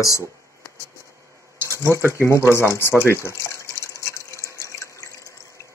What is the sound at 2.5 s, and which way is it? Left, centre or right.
Water, left.